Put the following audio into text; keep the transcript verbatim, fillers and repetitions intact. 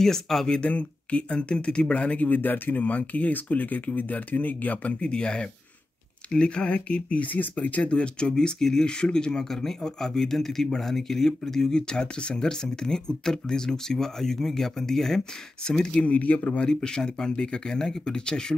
S आवेदन की अंतिम तिथि बढ़ाने की विद्यार्थियों ने मांग की है। इसको लेकर के विद्यार्थियों ने ज्ञापन भी दिया है। लिखा है कि पीसीएस परीक्षा दो हज़ार चौबीस के लिए शुल्क जमा करने और आवेदन तिथि बढ़ाने के लिए प्रतियोगी छात्र संघर्ष समिति ने उत्तर प्रदेश लोक सेवा आयोग में ज्ञापन दिया है। समिति के मीडिया प्रभारी प्रशांत पांडे का कहना है कि परीक्षा शुल्क।